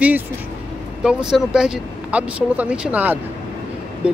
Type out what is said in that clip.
Então você não perde absolutamente nada.